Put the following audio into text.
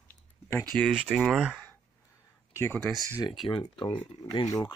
Aqui a gente tem uma. Aqui acontece aqui, então tem.